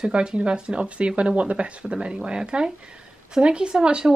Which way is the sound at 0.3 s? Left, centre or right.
Centre.